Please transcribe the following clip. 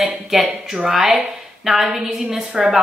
Get dry. Now I've been using this for about